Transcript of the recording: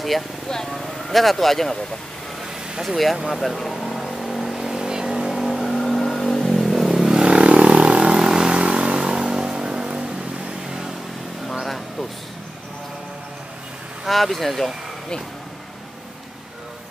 Ya. Enggak, satu aja nggak apa-apa. Kasih Bu ya, maaf dan kiri. 500. Habisnya, Jong. Nih.